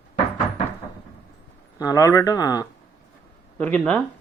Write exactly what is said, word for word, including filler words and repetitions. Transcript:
ఆ, లోపల పెట్టు. ఆ. దొరికిందా?